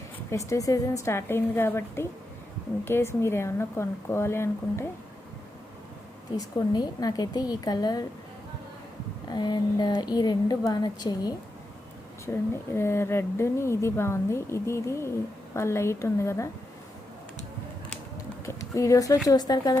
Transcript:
Festive season start అయింది కాబట్టి in case మీరు ఏమన్నా కొనుక్కోవాలి అనుకుంటే తీసుకోండి. నాకైతే ఈ కలర్ అండ్ ఈ రెండు బాగా నచ్చాయి. చూడండి, రెడ్ని ఇది బాగుంది, ఇది లైట్ ఉంది కదా. ఓకే, వీడియోస్లో చూస్తారు కదా.